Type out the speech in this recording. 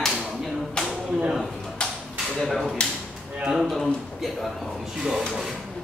ကျွန်တော်မျက်လုံးသုံးလုံးကိုကျွန်တော်အဲ့ဒါပဲဟုတ်ပြီ။မျက်လုံးတစ်လုံးပြတ်သွားတော့မရှိတော့ဘူးပေါ့လေ။